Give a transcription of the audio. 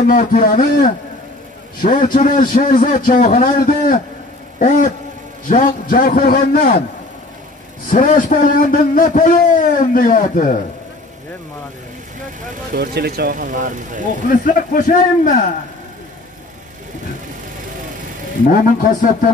Nortuyani Sho'rchidan Sherzod Cho'g'inaydi. Ot Jarqo'rg'ondan Siroj polvondan Napoleon degan oti. Sho'rchilik cho'g'inlarimiz. Muxlislar qo'shayinmi? Mo'min qassobdan.